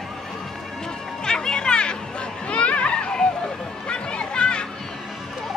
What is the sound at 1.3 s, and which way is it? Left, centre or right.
Music, centre.